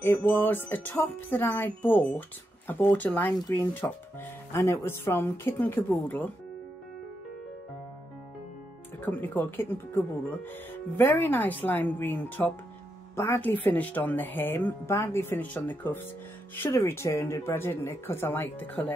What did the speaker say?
It was a top that I bought. I bought a lime green top, and it was from Kit and Kaboodle, a company called Kit and Kaboodle. Very nice lime green top, badly finished on the hem, badly finished on the cuffs. Should have returned it, but I didn't because I liked the colour.